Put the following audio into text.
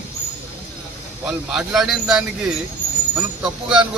వాళ్ళు మాట్లాడిన దానికి మనం తప్పుగా అనుకో.